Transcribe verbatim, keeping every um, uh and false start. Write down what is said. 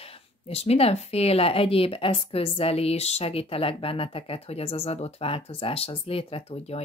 És mindenféle egyéb eszközzel is segítelek benneteket, hogy ez az adott változás az létre tudjon.